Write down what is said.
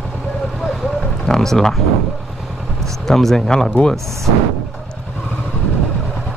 Vamos lá. Estamos em Alagoas.